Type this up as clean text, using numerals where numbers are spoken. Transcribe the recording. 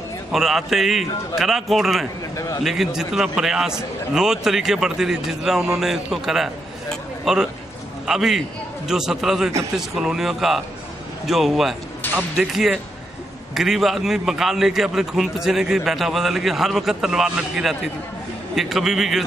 और आते ही करा कोर्ट ने, लेकिन जितना प्रयास रोज तरीके पड़ती रही, जितना उन्होंने इसको करा। और अभी जो 1731 कॉलोनियों का जो हुआ है, अब देखिए गरीब आदमी मकान लेके अपने खून पसीने के बैठा हुआ था, लेकिन हर वक्त तलवार लटकी रहती थी, ये कभी भी गिर।